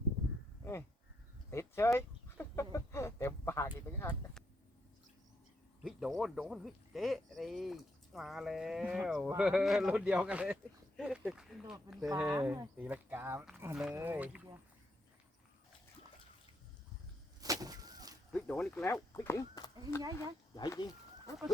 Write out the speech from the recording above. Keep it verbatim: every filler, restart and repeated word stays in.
เอ้ยติดเฉย เต็มปากอีกต่างหากเฮ้ยโดนโดนเฮ้ยเจ๊นี่มาแล้ว รุ่นเดียวกันเลย โดดเป็น เต้ ปลาเลย ตีละกามมาเลย ทีเดียว เฮ้ยโดนอีกแล้วเฮ้ยเอ็ง เอ้ยย้ายย้าย ใหญ่จริง โอ้ยปลา